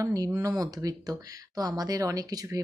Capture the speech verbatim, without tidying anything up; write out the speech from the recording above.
নিম্ন মধ্যবিত্ত, তো আমাদের অনেক কিছু।